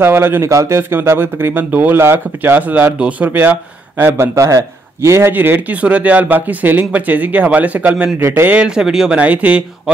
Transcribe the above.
वाला जो निकालते हैं उसके मुताबिक तकरीबन 2,50,200 रुपया बनता है। ये है जी रेट की सूरत हाल। बाकी सेलिंग परचेजिंग के हवाले से कल मैंने डिटेल से वीडियो बनाई थी। और।